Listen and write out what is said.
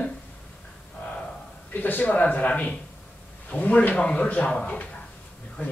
피터 싱어라는 사람이 동물 해방론을 주장하고 나옵니다. 흔히.